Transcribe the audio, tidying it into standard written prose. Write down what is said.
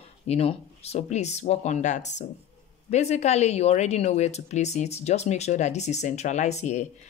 you know. So please work on that. So basically, you already know where to place it. Just make sure that this is centralized here.